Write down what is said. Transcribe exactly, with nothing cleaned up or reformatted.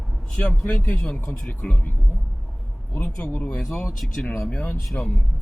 시암 플랜테이션 컨트리 클럽이고, 오른쪽으로 해서 직진을 하면 실험.